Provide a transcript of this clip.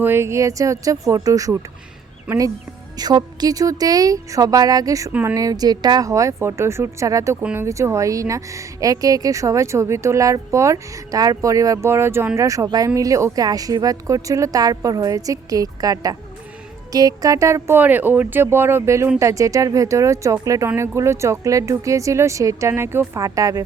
হয়ে গিয়েছে হচ্ছে ফটোশ্যুট। মানে সব কিছুতেই সবার আগে মানে যেটা হয় ফটোশ্যুট ছাড়া তো কোনো কিছু হয়ই না। একে একে সবাই ছবি তোলার পর তারপর এবার বড় জনরা সবাই মিলে ওকে আশীর্বাদ করছিল। তারপর হয়েছে কেক কাটা। কেক কাটার পরে ওর যে বড় বেলুনটা, যেটার ভেতরেও চকলেট, অনেকগুলো চকলেট ঢুকিয়েছিল, সেটা নাকি ও ফাটাবে।